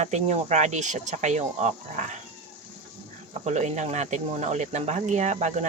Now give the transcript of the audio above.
Natin yung radish at saka yung okra. Pakuluin lang natin muna ulit ng bahagya bago.